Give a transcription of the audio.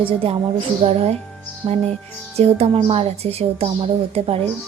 যদি আমারও সুগার হয়, মানে যেহেতু আমার মার আছে সেহেতু আমারও হতে পারে।